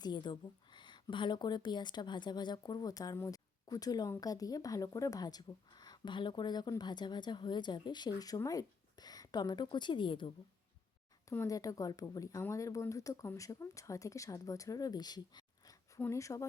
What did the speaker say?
দিয়ে দেবো। ভালো করে পেঁয়াজটা ভাজা ভাজা করব, তার মধ্যে কুচো লঙ্কা দিয়ে ভালো করে ভাজবো। ভালো করে যখন ভাজা ভাজা হয়ে যাবে সেই সময় টমেটো কুচি দিয়ে দেবো। তোমাদের একটা গল্প বলি। আমাদের বন্ধুত্ব কমসে কম 6 থেকে 7 বছরেরও বেশি। ফোনে সবার।